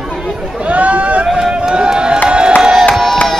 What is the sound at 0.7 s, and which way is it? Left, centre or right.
Speech, right.